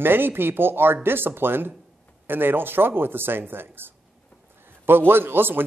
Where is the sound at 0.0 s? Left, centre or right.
Right.